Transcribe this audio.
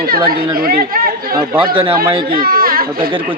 కులానికి చెందినటువంటి భారతి అనే అమ్మాయికి దగ్గరికి.